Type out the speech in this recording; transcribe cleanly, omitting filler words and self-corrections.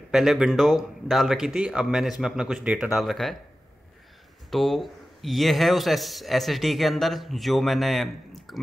पहले विंडो डाल रखी थी, अब मैंने इसमें अपना कुछ डेटा डाल रखा है। तो ये है उस SSD के अंदर जो मैंने।